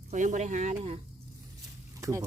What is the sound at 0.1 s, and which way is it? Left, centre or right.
Speech, right.